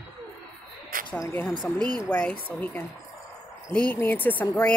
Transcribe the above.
Trying to get him some leeway so he can lead me into some grass.